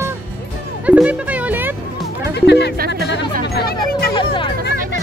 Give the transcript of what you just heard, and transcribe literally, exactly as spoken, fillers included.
Sasakay pa kayo ulit? Sasakay.